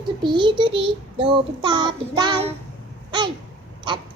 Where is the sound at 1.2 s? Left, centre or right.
Centre.